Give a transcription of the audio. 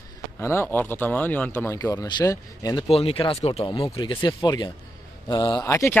Ana orqa tomon, yon tomon ko'rinishi. Endi полный краска, o'rtoq, мокрый ga sepib yuborgan. Aka.